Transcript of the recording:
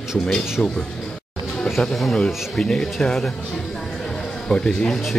Tomatsuppe. Og så er der sådan noget spinattærte, og det hele til.